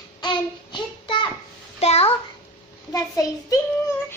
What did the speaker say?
And hit that bell that says ding.